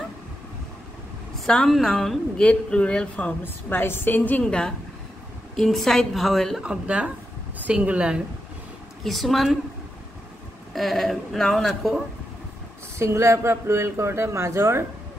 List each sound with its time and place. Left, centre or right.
1.4 s a woman's voice: centre
2.4 s a woman's voice: centre
3.4 s a woman's voice: left
4.5 s a woman's voice: centre
6.6 s a woman's voice: centre
9.0 s a woman's voice: centre
10.7 s a woman's voice: centre
13.0 s a man's voice: right